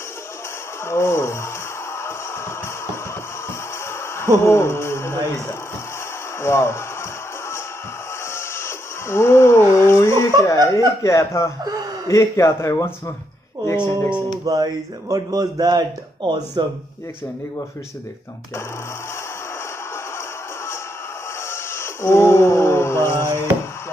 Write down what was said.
ओ ओ nice, wow. ओ ये क्या है, ये क्या था, ये क्या था? वंस मोर, एक सेकंड, एक सेकंड। भाई, what was that? Awesome. एक सेकंड, एक बार फिर से देखता हूँ क्या है। ओ भाई।